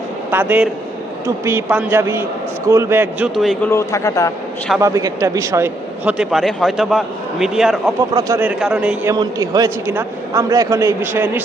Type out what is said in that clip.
তাদের টুপি, panjabi, school bag, জুতো এগুলো থাকাটা স্বাভাবিক একটা বিষয় হতে পারে। হয়তোবা মিডিয়ার অপপ্রচারের কারণেই এমনটি হয়েছে কিনা আমরা এখন এই বিষয়ে।